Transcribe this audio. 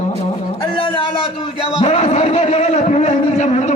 अल्ला आला तू देवा. देवासारख्या देवाला पिवळ्या अंगीच्या म्हणतो.